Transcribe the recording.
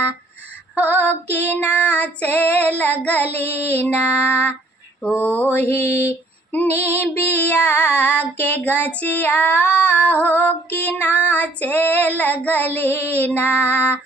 हो कि नाचे लगलीना। ओही निबिया के गछिया हो कि नाचे लगलीना।